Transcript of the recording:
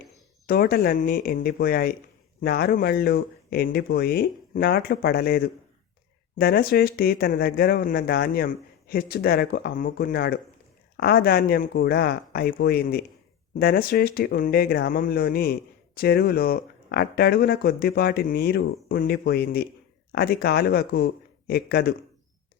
తోటలన్నీ ఎండిపోయాయి. నారుమళ్ళు ఎండిపోయి నాట్లు పడలేదు. ధనశ్రేష్ఠి తన దగ్గర ఉన్న ధాన్యం హెచ్చు ధరకు అమ్ముకున్నాడు. ఆ ధాన్యం కూడా అయిపోయింది. ధనశ్రేష్ఠి ఉండే గ్రామంలోని చెరువులో అట్టడుగున కొద్దిపాటి నీరు ఉండిపోయింది. అది కాలువకు ఎక్కదు.